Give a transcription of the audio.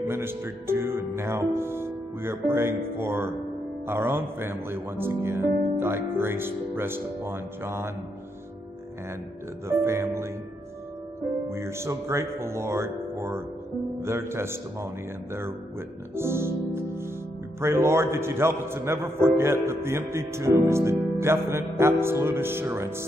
Ministered to, and now we are praying for our own family once again. Thy grace would rest upon John and the family. We are so grateful, Lord, for their testimony and their witness. We pray, Lord, that you'd help us to never forget that the empty tomb is the definite, absolute assurance.